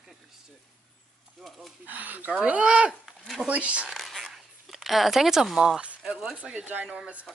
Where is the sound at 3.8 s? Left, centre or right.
Centre.